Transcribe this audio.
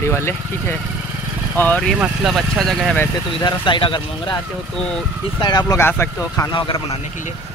वाले, ठीक है। और ये मतलब अच्छा जगह है वैसे तो। इधर साइड अगर मोंगरा आते हो तो इस साइड आप लोग आ सकते हो खाना वगैरह बनाने के लिए।